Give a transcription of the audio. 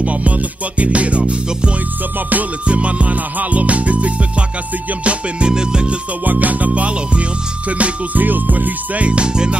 My motherfucking hit off. The points of my bullets in my nine are hollow. It's 6 o'clock, I see him jumping in his Lexus, so I got to follow him to Nichols Hills where he stays. And I